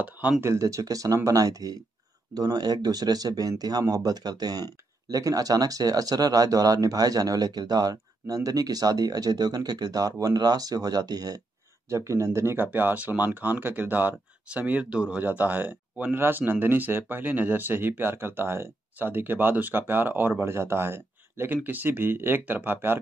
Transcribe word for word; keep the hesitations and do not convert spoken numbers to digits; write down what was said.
हम दिल दे चुके सनम बनाई थी। दोनों एक दूसरे से बेइंतहा मोहब्बत करते हैं, लेकिन अचानक से ऐश्वर्या राय द्वारा निभाए जाने वाले किरदार नंदिनी की शादी अजय देवगन के किरदार वनराज से हो जाती है, जबकि नंदिनी का प्यार सलमान खान का किरदार समीर दूर हो जाता है। वनराज नंदिनी से पहली नज़र से ही प्यार करता है। शादी के बाद उसका प्यार और बढ़ जाता है, लेकिन किसी भी एक तरफा प्यार।